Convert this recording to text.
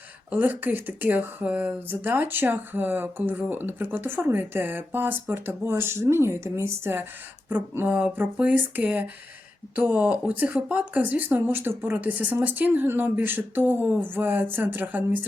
Легких таких задачах, коли ви, наприклад, оформлюєте паспорт або ж змінюєте місце прописки, то у цих випадках, звісно, ви можете впоратися самостійно. Більше того, в центрах адміністративних